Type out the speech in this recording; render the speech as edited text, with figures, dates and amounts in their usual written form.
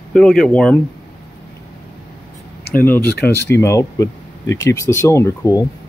It'll get warm and it'll just kind of steam out, but it keeps the cylinder cool.